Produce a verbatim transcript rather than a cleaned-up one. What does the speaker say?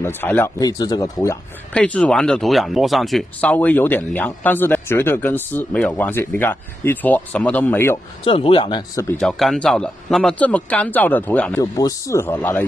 的材料配置这个土壤，配置完的土壤摸上去稍微有点凉，但是呢，绝对跟湿没有关系。你看一搓什么都没有，这种土壤呢是比较干燥的。那么这么干燥的土壤就不适合拿来。